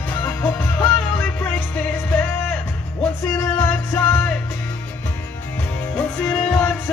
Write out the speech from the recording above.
I hope your heart only breaks this bad. Once in a lifetime, once in a lifetime.